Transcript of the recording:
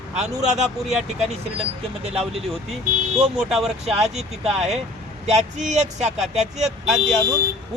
अनुराधापूर या ठिकाणी श्रीलंकेमध्ये लावलेली होती. तो मोठा वृक्ष आजही तिथं आहे. त्याची एक शाखा, त्याची एक फांदी आणून.